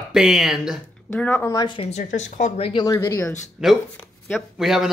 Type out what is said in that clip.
Banned. They're not on live streams. They're just called regular videos. Nope. Yep. We have